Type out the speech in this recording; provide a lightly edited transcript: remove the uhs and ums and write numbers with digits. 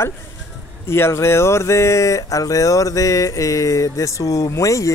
Y alrededor de su muelle.